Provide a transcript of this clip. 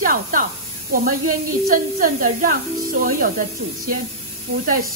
孝道，我们愿意真正的让所有的祖先不再。